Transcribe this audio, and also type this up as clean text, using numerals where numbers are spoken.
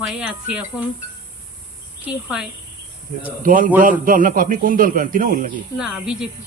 ভয়ে আছি, এখন কি হয়। দল দল দল না, আপনি কোন দল করেন? তৃণমূল নাকি? না, বিজেপি।